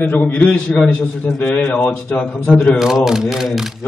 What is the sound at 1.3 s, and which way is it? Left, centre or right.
A man's voice, left.